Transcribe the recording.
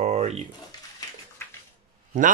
You. Now.